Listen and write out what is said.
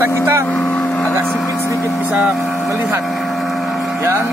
Kita agak sempit sedikit bisa melihat, ya.